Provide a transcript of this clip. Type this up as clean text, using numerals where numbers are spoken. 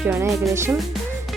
ഏകദേശം.